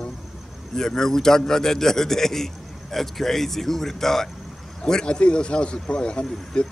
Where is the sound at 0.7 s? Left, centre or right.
Centre.